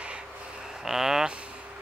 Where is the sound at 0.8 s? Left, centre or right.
Centre.